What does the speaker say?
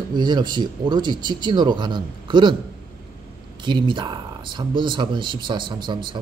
우회전 없이 오로지 직진으로 가는 그런 길입니다. 3번, 4번, 14, 3, 3, 3.